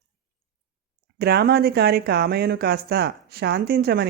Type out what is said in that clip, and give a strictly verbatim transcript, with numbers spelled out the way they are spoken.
గ్రామాధికారి కామయ్యను కాస్త శాంతించమని.